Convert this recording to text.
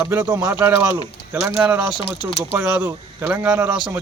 సభ్యులతో మాట్లాడేవాళ్ళు. తెలంగాణ రాష్ట్రం వచ్చుడు గొప్ప కాదు, తెలంగాణ రాష్ట్రం.